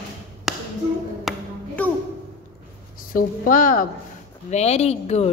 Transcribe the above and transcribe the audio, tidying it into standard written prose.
2. Superb. Very good.